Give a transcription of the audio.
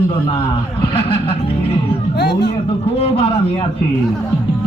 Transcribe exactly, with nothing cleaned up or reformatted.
না, বউ নিয়ে তো খুব আরামই আছি।